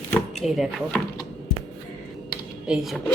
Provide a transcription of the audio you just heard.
এই দেখো, এই যে।